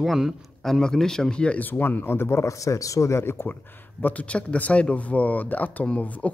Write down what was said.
1 and magnesium here is 1 on the product side, so they are equal. But to check the side of the atom of